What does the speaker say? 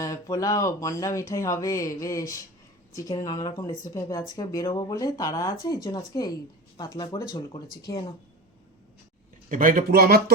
পোলাও, মন্ডা মিঠাই হবে, বেশ চিকেনের নানা রকম রেসিপি হবে। আজকে বেরোবো বলে তারা আছে, এই জন্য আজকে এই পাতলা করে ঝোল করেছি, খেয়ে নাও। এ বাড়িটা পুরো আমার তো।